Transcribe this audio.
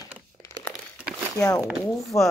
Aqui a uva.